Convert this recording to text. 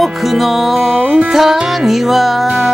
僕の歌には。